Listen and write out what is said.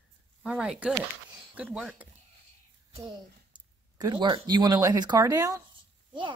All right, good. Good work. Good work. You want to let his car down? Yeah.